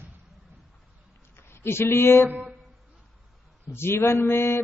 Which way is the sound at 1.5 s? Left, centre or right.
Left.